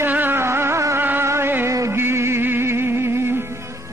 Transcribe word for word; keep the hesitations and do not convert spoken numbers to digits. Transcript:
आएगी।